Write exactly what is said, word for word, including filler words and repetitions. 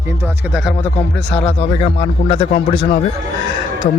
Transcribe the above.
কিন্তু আজকে দেখার মতো কম্পিটিশন সারা রাত হবে এখানে মানকুণ্ডাতে কম্পিটিশন হবে। তো।